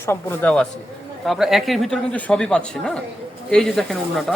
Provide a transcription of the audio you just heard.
সম্পূর্ণ দেওয়া আছে। তারপরে একের ভিতরে কিন্তু সবই পাচ্ছে না। এই যে দেখেন ওড়নাটা।